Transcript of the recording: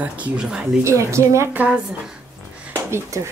Aqui, eu já falei, E aqui é minha casa, Vitor.